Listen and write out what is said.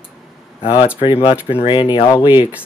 Oh, it's pretty much been rainy all week.